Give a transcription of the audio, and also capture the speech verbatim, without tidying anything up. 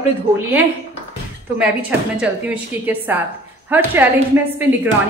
कपड़े धो लिए तो मैं भी छत में चलती हूँ इश्की के साथ। हर चैलेंज में इस पर निगरानी।